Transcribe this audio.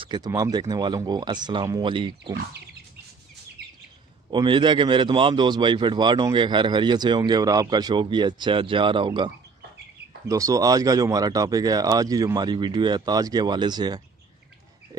के तमाम देखने वालों को अस्सलाम वालेकुम। उम्मीद है कि मेरे तमाम दोस्त भाई फिटफाट होंगे, खैर खैरियत से होंगे और आपका शौक़ भी अच्छा जा रहा होगा। दोस्तों, आज का जो हमारा टॉपिक है, आज की जो हमारी वीडियो है, ताज के हवाले से है।